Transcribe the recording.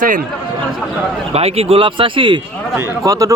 ভাই কি গোলাপ চাষি? কতটুকু?